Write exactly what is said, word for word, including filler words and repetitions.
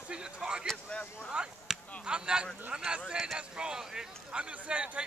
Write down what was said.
See your target, all right? I'm not, I'm not saying that's wrong. I'm just saying take.